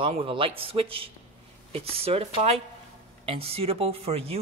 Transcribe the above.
Along with a light switch, it's certified and suitable for use.